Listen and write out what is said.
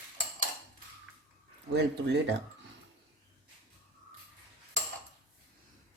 വെളുത്തുള്ളി ഇടാം.